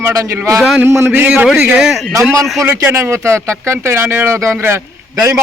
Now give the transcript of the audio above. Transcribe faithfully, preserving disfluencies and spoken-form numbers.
ಮಾಡಂಗಿಲ್ವಾ? ಈಗ ನಿಮ್ಮ ಮನವಿ ಈ ರೋಡಿಗೆ ನಮ್ಮ ಅನುಕೂಲಕ್ಕೆ ನಾವು ತ- ತಕ್ಕಂತೆ ನಾನು ಹೇಳೋದು ಅಂದ್ರೆ ದಯಮಾಡಿ.